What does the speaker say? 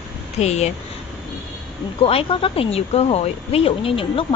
Thì cô ấy có rất là nhiều cơ hội, ví dụ như những lúc mà.